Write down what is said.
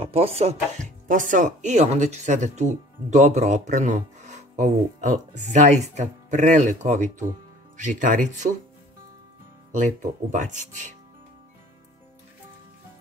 Posao i onda ću sada tu dobro opranu ovu zaista prelekovitu žitaricu lepo ubaciti.